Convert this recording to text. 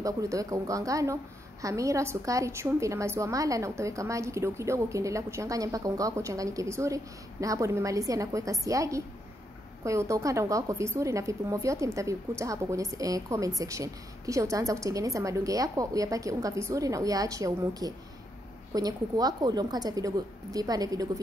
Bakuli utaweka unga wa ngano, hamira, sukari, chumvi na maziwa mala, na utaweka maji kidogo kidogo ukiendelea kuchanganya mpaka unga wako uchanganyike vizuri. Na hapo nimemalizia na kuweka siagi. Kwa hiyo utaukanda unga wako vizuri na vipimo vyote mtavikuta hapo kwenye comment section. Kisha utaanza kutengeneza madonge yako, uyapake unga vizuri na uyaache yaumuke. Kwenye kuku wako uliomkata vidogo vipande vidogo.